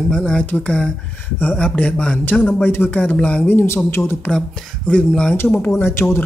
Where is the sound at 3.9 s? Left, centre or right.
Left.